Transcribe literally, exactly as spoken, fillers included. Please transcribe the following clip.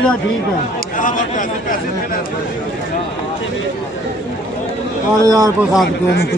ठीक है। और यार को साथ।